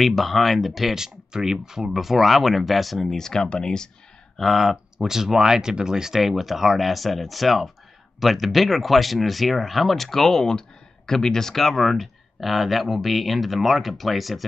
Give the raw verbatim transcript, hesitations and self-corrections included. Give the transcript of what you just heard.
Behind the pitch for, for before I would invest in these companies, uh, which is why I typically stay with the hard asset itself. But the bigger question is here, how much gold could be discovered uh, that will be into the marketplace if